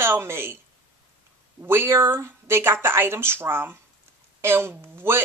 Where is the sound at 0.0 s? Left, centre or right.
Right.